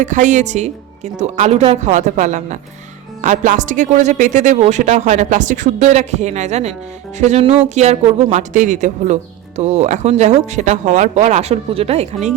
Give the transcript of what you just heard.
খাইয়েছি, কিন্তু আলুটা আর খাওয়াতে পারলাম না। আর প্লাস্টিকে করে যে পেতে দেবো সেটা হয় না, প্লাস্টিক শুদ্ধ এরা খেয়ে নেয় জানেন, সেজন্য কি আর করবো, মাটিতেই দিতে হলো। তো এখন যাই হোক, সেটা হওয়ার পর আসল পুজোটা এখানেই।